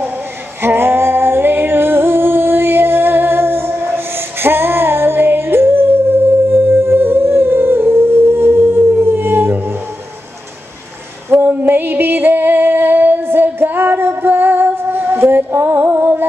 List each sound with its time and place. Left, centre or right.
0.6 s female singing: right
11.2 s a sound: right
11.5 s music: right